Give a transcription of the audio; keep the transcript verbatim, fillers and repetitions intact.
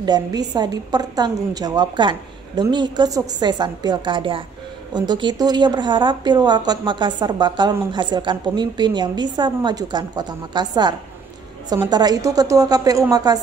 Dan bisa dipertanggungjawabkan demi kesuksesan pilkada. Untuk itu, ia berharap Pilwalkot Makassar bakal menghasilkan pemimpin yang bisa memajukan Kota Makassar. Sementara itu, Ketua K P U Makassar